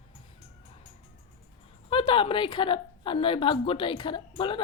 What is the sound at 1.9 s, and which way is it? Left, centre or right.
A woman's voice, centre.